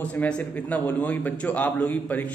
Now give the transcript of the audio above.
से मैं सिर्फ इतना बोलूँगा कि बच्चों आप लोगों की परीक्षा।